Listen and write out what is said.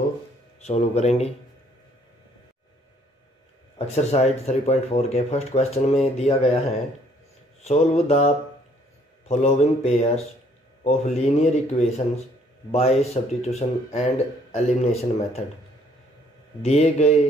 Solve करेंगे। Exercise 3.4 के first question में दिया गया है, solve the following pairs of linear equations by substitution and elimination method. दिए गए।